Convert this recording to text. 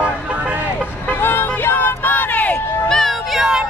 Move your money! Move your